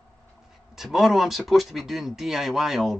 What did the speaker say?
Tomorrow I'm supposed to be doing DIY all